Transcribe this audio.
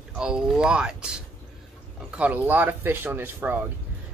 A lot. I've caught a lot of fish on this frog.